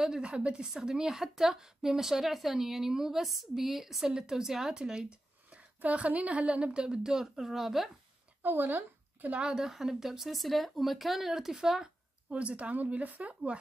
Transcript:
إذا حبيتي تستخدميها حتى بمشاريع ثانية، يعني مو بس بسلة توزيعات العيد. فخلينا هلأ نبدأ بالدور الرابع. أولا كالعادة حنبدأ بسلسلة، ومكان الارتفاع غرزة عمود بلفة واحدة.